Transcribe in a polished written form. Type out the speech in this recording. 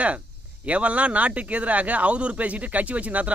எவெல்லாம் நாட்டுக்கு எதிராக அவதூறு பேசிட்டு கட்சி வச்சு நடத்துறான்.